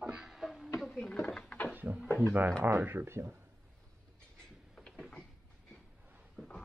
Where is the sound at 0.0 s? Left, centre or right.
Centre.